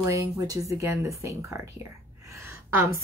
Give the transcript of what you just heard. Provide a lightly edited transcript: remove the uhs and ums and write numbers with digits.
Which is again the same card here.